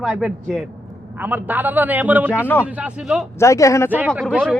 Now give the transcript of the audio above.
Private jet. আমার দাদা জানে এমন এমন কিছু জিনিস আছিল জায়গা এখানে চাপা করবে।